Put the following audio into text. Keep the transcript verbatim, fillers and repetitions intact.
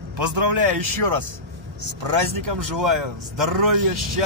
Поздравляю еще раз с праздником, желаю здоровья, счастья.